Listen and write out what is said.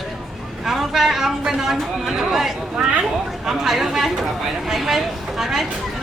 เอาลงไปเอาลงไปนอนนอนกับไป หวาน เอาไถลงไปไถไปไถไป。